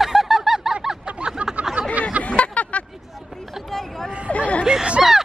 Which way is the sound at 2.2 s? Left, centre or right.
Left.